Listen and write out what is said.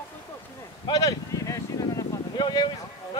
Ajde dalje. Eu.